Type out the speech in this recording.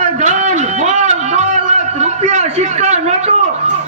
ધન, માલ, દોલત, રૂપિયા, સિક્કા, નોટો.